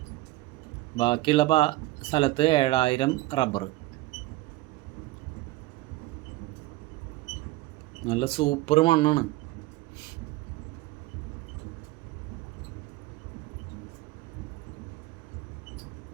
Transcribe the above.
ബാക്കിയുള്ള സ്ഥലത്ത് 7000 റബ്ബർ. നല്ല സൂപ്പർ മണ്ണാണ്.